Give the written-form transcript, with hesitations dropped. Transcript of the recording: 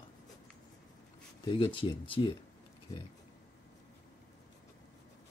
的一个简介，OK。